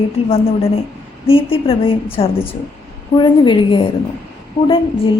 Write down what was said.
വീട്ടിൽ വന്ന ഉടനെ ദീപ്തി പ്രഭയും ഛർദ്ദിച്ചു കുഴഞ്ഞു വീഴുകയായിരുന്നു. ഉടൻ ജില്ലാ.